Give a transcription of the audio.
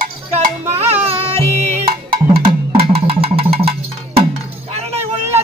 Karumari கருணை உள்ள.